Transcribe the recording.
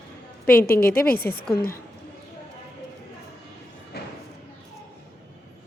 Painting అయితే వేసేసుకుందాం.